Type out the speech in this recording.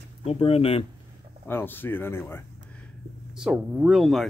No brand name. I don't see it anyway. It's a real nice.